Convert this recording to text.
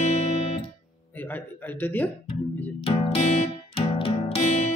এটা দিয়ে এই যে।